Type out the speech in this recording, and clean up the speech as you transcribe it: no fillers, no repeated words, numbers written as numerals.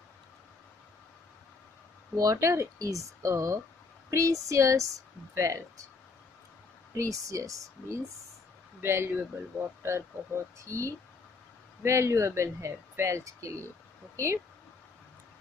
Water is a precious wealth. Precious means valuable. Water बहुत ही valuable है wealth के लिए. Okay.